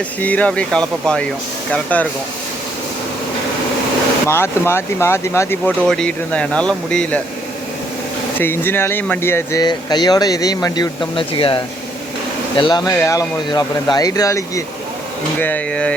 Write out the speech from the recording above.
சீராக அப்படியே கலப்பை பாயும், கரெக்டாக இருக்கும். மாற்றி மாற்றி மாற்றி மாற்றி போட்டு ஓட்டிக்கிட்டு இருந்தேன், என்னால் முடியல. சரி, இன்ஜினாலையும் மண்டியாச்சு, கையோட இதையும் மண்டி விட்டோம்னு வச்சுக்க எல்லாமே வேலை முடிஞ்சிடும். அப்புறம் இந்த ஹைட்ராலிக்கு இங்கே.